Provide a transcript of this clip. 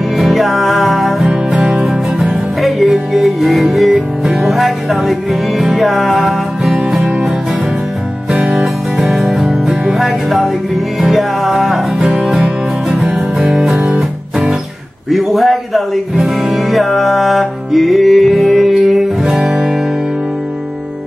Ei, ei, ei, ei, ei, viva o reggae da alegria. Viva o reggae da alegria. Viva o reggae da alegria. Yeah.